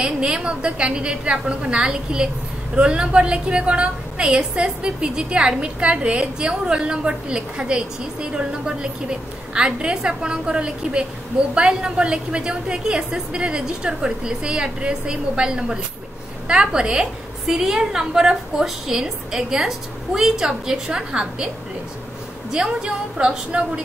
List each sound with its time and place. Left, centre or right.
0.0 s a woman's voice: centre
22.5 s a woman's voice: centre